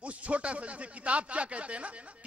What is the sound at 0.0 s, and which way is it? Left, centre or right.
Speech, right.